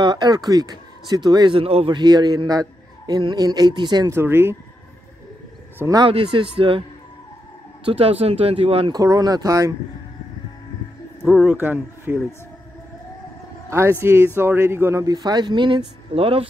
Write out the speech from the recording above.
Earthquake situation over here in 18th century. So now this is the 2021 Corona time Rurukan village. I see it's already gonna be 5 minutes. A lot of